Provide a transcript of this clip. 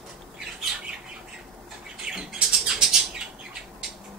(no speech)